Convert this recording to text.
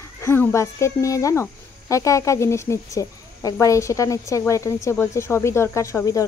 Basket নিয়ে জানো একা একা জিনিস নিচ্ছে, একবার এই সেটা নিচ্ছে, একবার এটা নিচ্ছে, বলছে সবই দরকার, সবই দরকার।